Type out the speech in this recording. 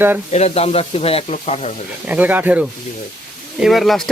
এটার দাম রাখছি ভাই 1,18,000। 1,18,000। জি ভাই। এবার লাস্ট।